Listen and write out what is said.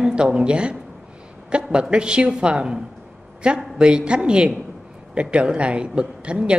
Toàn giác, các bậc đã siêu phàm, các vị thánh hiền đã trở lại bậc thánh nhân.